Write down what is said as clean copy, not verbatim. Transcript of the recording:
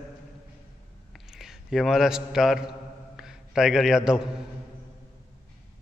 ये हमारा star tiger Yadav.